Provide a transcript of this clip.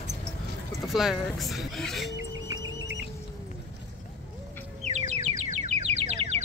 With the flags.